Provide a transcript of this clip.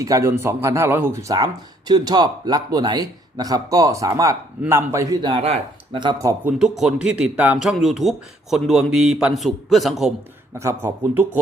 จิกายน 2563 ชื่นชอบรักตัวไหนนะครับ ก็สามารถนำไปพิจารณาได้นะครับ ขอบคุณทุกคนที่ติดตามช่อง YouTube คนดวงดีปันสุขเพื่อสังคมนะครับ ขอบคุณทุกคน